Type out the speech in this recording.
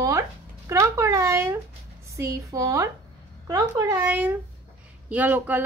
For crocodile. C for crocodile. Yellow color.